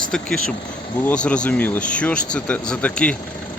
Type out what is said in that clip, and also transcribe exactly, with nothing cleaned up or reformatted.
Таки, щоб було зрозуміло, що ж це за такий.